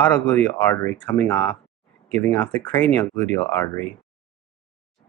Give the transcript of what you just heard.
Caudal gluteal artery coming off, giving off the cranial gluteal artery.